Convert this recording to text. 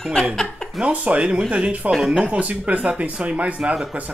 Com ele. Não só ele, muita gente falou, não consigo prestar atenção em mais nada com essa.